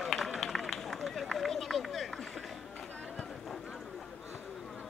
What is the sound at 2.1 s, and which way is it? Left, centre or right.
Music, centre.